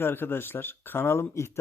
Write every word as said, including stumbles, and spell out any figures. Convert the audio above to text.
Arkadaşlar, kanalım ihtar